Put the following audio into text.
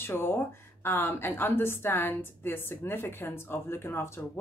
Sure, and understand the significance of looking after a